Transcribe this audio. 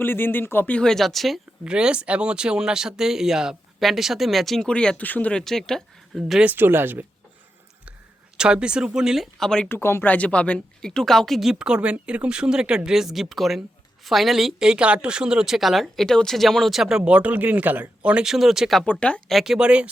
দিন দিন কপি হয়ে যাচ্ছে ড্রেস এবং হচ্ছে ওনার সাথে প্যান্টের সাথে ম্যাচিং করি এত সুন্দর হচ্ছে একটা ড্রেস চলে আসবে। 6 পিসের উপর নিলে আবার একটু কম প্রাইজে পাবেন। একটু কাউকে গিফট করবেন, এরকম সুন্দর একটা ড্রেস গিফট করেন। ফাইনালি এই কালারটা সুন্দর হচ্ছে কালার, এটা হচ্ছে যেমন হচ্ছে আপনার bottle green colour, অনেক সুন্দর হচ্ছে কাপড়টা, একেবারে।